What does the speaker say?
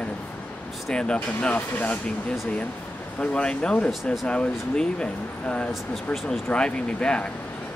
Of stand up enough without being dizzy. But what I noticed as I was leaving, as this person was driving me back,